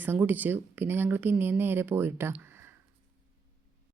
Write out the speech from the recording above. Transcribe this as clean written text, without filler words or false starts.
കുടിച്ചു. പിന്നെ ഞങ്ങൾ പിന്നെയും നേരെ പോയിട്ടാ.